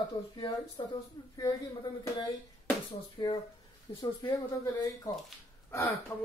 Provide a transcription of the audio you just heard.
ꯁ꯭ꯇ꯭ꯔꯥꯇꯣꯁꯐꯤꯌꯔ ꯃꯊꯪꯗ ꯀꯩ ꯂꯩ? ꯃꯤꯁꯣꯁꯐꯤꯌꯔ, ꯃꯤꯁꯣꯁꯐꯤꯌꯔ ꯃꯊꯪ ꯀꯩ ꯂꯩ ꯀꯣ?